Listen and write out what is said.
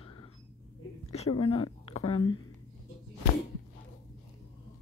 Should run out creme.